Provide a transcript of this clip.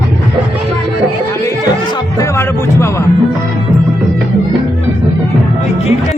আর এইটা হচ্ছে সব থেকে ভালো বুঝ বাবা। ওই কেকটা।